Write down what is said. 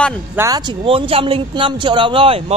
Giá chỉ có 405 triệu đồng thôi. Màu.